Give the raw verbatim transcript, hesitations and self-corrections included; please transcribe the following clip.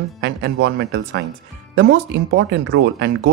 And environmental science. The most important role and goal